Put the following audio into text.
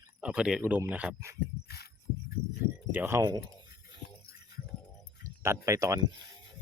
อำเภอเดชอุดมนะครับ เดี๋ยวเฮา ตัดไปตอน